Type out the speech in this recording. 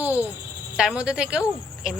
তার মধ্যে থেকেও।